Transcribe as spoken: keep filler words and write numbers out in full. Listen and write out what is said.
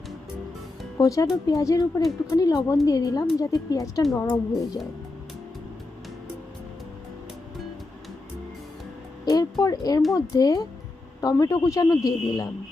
কোচানো পেঁয়াজের উপর একটুখানি লবণ দিয়ে দিলাম যাতে পেঁয়াজটা নরম হয়ে যায়। এরপর এর মধ্যে টমেটো কুচানো দিয়ে দিলাম।